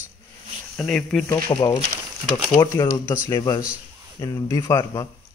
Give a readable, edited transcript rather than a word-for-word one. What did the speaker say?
And if we talk about the fourth year of the syllabus in B Pharma,